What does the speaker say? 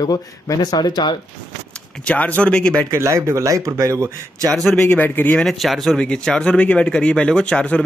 लोगों मैंने 450 रुपये की बैट करी लाइव, देखो लाइव प्रूफ भाई लोगों, 400 रुपये की बैट करी है मैंने, 400 रुपये की, 400 रुपये की बैट करी है भाई लोगों, 400 रुपये।